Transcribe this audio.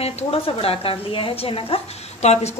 मैंने थोड़ा सा बड़ा आकार लिया है छेना का, तो आप इसको।